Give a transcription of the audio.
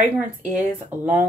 Fragrance is Long.